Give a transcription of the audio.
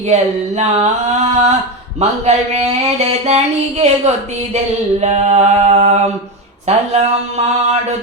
ಎಲ್ಲ ಮಂಗಳಮೇಡೆ ದಣಿಗೆ ಗೊತ್ತಿದೆಲ್ಲ. ಸಲಾಂ ಮಾಡು.